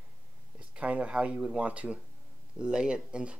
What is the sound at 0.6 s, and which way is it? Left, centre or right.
Speech, right.